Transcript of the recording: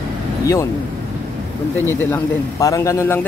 Yun. Continuity lang din. Parang ganun lang.